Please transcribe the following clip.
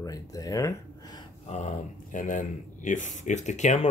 Right there. And then if the camera